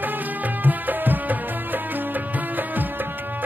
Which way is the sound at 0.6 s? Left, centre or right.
Right.